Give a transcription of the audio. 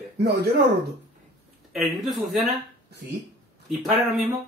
No, yo no lo he roto. ¿El sniper funciona? Sí. ¿Dispara ahora mismo?